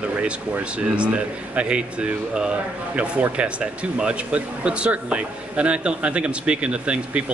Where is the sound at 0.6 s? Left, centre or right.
Right.